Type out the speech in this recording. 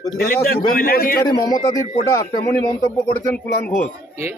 Suvendu Adhikari মমতাদির product, এমনই মন্তব্য করেছেন কুণাল ঘোষ।